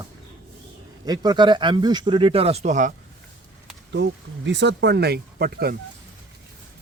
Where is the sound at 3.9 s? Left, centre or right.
Right.